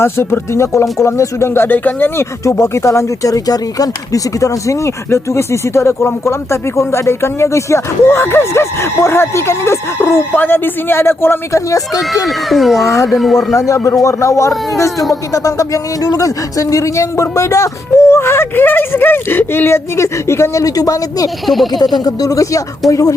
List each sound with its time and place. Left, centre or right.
0.0 s speech: left
2.4 s speech: left
3.3 s speech: left
12.5 s speech: centre
12.8 s speech: left
13.1 s speech: centre
13.6 s speech: left
14.9 s speech: centre
15.3 s speech: left
21.4 s speech: centre
21.7 s speech: left